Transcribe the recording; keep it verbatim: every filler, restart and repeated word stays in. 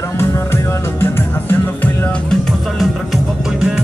Mano arriba, lo tienes haciendo fila. No solo otra copa porque.